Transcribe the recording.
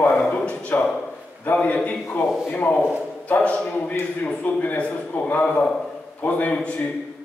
Ivana Dučića, da li je iko imao tačniju viziju sudbine srpskog naroda, poznajući